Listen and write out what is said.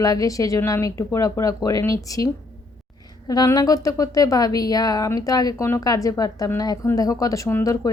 লাগে, সেজন্য আমি একটু পোড়া পোড়া করে নিচ্ছি। রান্না করতে করতে ভাবি, আমি তো আগে কোনো কাজে পারতাম না, এখন দেখো কত সুন্দর করে।